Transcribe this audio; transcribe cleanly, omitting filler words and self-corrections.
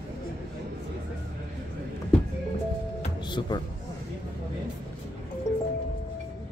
Super.